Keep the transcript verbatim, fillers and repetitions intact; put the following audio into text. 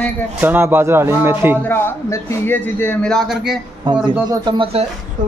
चना, बाजरा, हरी मेथी, बाजरा, मेथी, ये चीजें मिला करके और दो दो चम्मच।